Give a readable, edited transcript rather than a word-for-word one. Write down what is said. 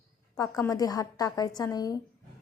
पाकामध्ये हात टाकायचा नाही.